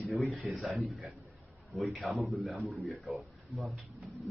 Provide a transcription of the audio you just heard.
خێزانی بکەن بۆی کامڵ بن لە هەموو ڕوویەکەوە.